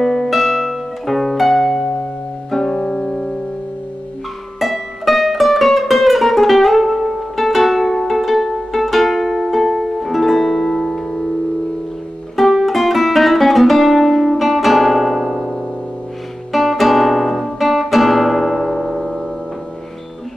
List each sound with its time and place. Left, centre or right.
0.0 s music: centre
0.3 s music: centre
1.5 s harp: centre
2.5 s music: centre
2.8 s music: left
4.6 s music: centre
12.4 s music: centre
16.5 s guitar: centre